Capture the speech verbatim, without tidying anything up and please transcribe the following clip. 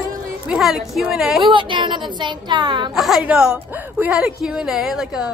We had a Q and A. We went down at the same time. I know. We had a Q and A, like a.